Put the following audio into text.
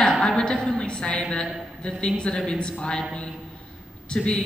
I would definitely say that the things that have inspired me to be